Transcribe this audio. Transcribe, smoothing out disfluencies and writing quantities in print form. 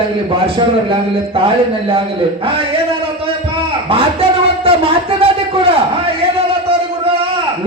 ಆಗಲಿ, ಭಾಷಣದಲ್ಲಿ ಆಗಲಿ, ತಾಳಿನಲ್ಲಿ ಆಗಲಿ, ಏನಾಲತ್ತಪ್ಪ? ಮಾತಾಡುವಂತ ಮಾತಿನಲ್ಲಿ ಕೂಡ. ಏನಾಲತ್ತವ್ರಿ ಗುರುಗಳ?